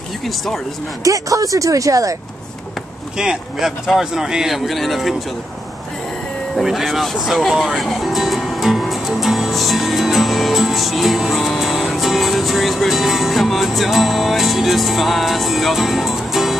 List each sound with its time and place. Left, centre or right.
0.2 s speech: centre
1.0 s speech: right
3.2 s speech: centre
6.6 s speech: centre